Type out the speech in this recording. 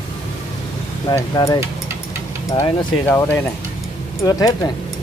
Đây, ra đây. Đấy, nó xì dầu ở đây này, ướt hết này.